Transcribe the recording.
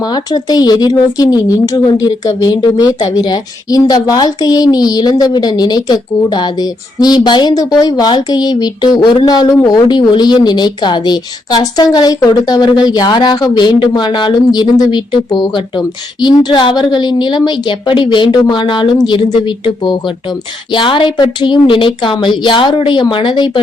மாற்றத்தை எதிர்நோக்கி நீ நின்று கொண்டிருக்க வேண்டுமே தவிர இந்த வாழ்க்கையை நீ இழந்துவிட நினைக்க கூடாது. நீ பயந்து போய் வாழ்க்கையை விட்டு ஒரு நாளும் ஓடி ஒளிய நினைக்காதே. கஷ்டங்களை கொடுத்தவர்கள் யாராக வேண்டுமானாலும் இருந்துவிட்டு போகட்டும். இன்று அவர்களின் நிலைமை எப்படி வேண்டுமானாலும் இருந்துவிட்டு போகட்டும். யாரை பற்றியும் நினைக்காமல் யாருடைய மனதை